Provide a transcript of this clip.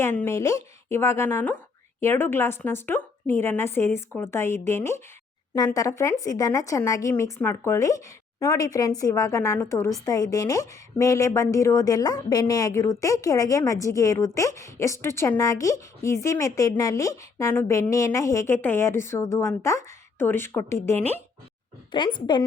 ಅಂದಮೇಲೆ ಇವಾಗ ನಾನು 2 ಗ್ಲಾಸ್ನಷ್ಟು ನೀರನ್ನು ಸೇರಿಸ್ಕೊಳ್ತಾ ಇದ್ದೇನೆ. ನಂತರ ಫ್ರೆಂಡ್ಸ್, ಇದನ್ನು ಚೆನ್ನಾಗಿ ಮಿಕ್ಸ್ ಮಾಡ್ಕೊಳ್ಳಿ. ನೋಡಿ ಫ್ರೆಂಡ್ಸ್, ಇವಾಗ ನಾನು ತೋರಿಸ್ತಾ ಇದ್ದೇನೆ. ಮೇಲೆ ಬಂದಿರೋದೆಲ್ಲ ಬೆಣ್ಣೆಯಾಗಿರುತ್ತೆ, ಕೆಳಗೆ ಮಜ್ಜಿಗೆ ಇರುತ್ತೆ. ಎಷ್ಟು ಚೆನ್ನಾಗಿ ಈಸಿ ಮೆಥಡ್ನಲ್ಲಿ ನಾನು ಬೆಣ್ಣೆಯನ್ನು ಹೇಗೆ ತಯಾರಿಸೋದು ಅಂತ ತೋರಿಸ್ಕೊಟ್ಟಿದ್ದೇನೆ ಫ್ರೆಂಡ್ಸ್. ಬೆಣ್ಣೆ.